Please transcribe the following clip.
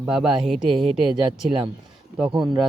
বাবা হেঁটে হেঁটে যাচ্ছিলাম তখন।